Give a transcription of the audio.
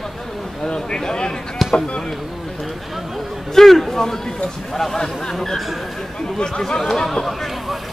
Sí.